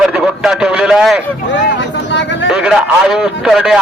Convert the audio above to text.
वरती घुटना ठेवलेला आहे. इकडे आयुष तरडे.